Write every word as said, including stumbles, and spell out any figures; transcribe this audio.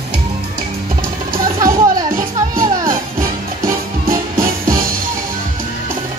要超过了，被超越了。